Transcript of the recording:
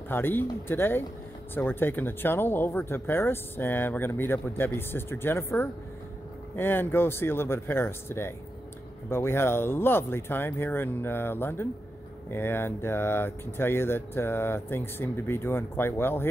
Paris today. So we're taking the Chunnel over to Paris, and we're going to meet up with Debbie's sister Jennifer and go see a little bit of Paris today. But we had a lovely time here in London, and can tell you that things seem to be doing quite well here.